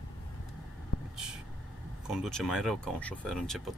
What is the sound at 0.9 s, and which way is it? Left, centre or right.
Vehicle, left.